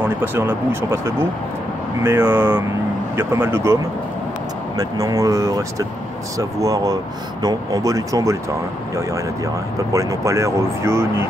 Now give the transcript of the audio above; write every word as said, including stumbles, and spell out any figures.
On est passé dans la boue, ils sont pas très beaux, mais euh, il y a pas mal de gomme. Maintenant, euh, reste à savoir, euh, non, en bon, ils sont en bon état, hein. Il n'y a, a rien à dire, hein. Pas de problème, ils n'ont pas l'air euh, vieux ni.